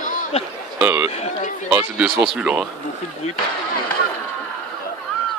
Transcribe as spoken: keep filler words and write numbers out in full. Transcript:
Ah ouais. Ah, c'est décevant celui-là. Hein. Beaucoup de bruit.